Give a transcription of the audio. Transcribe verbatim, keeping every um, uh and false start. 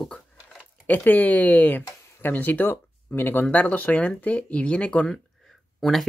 Este camioncito viene con dardos, obviamente, y viene con una